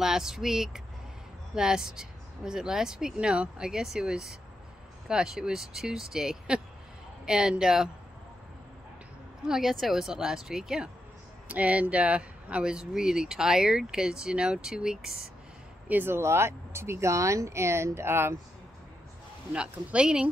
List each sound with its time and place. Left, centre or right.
0.0 s speech: centre
9.5 s speech: centre
11.4 s speech: centre
15.9 s speech: right
19.5 s speech: centre